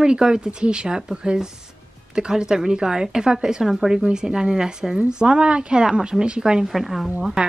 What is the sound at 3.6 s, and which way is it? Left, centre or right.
Speech, centre.